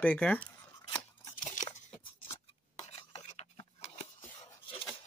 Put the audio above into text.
Bigger.